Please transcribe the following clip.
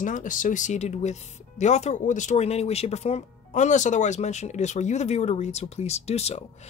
Not associated with the author or the story in any way, shape, or form, unless otherwise mentioned. It is for you, the viewer, to read, so please do so.